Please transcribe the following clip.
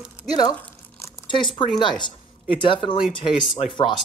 You know, tastes pretty nice. It definitely tastes like Frosties.